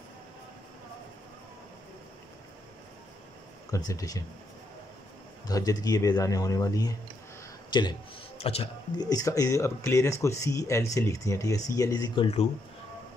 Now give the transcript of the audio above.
Concentration. तहज्जुद की ये बेजानें होने वाली हैं। चलें, अच्छा, इसका अब क्लियरेंस को CL से लिखते हैं, ठीक है। CL is equal to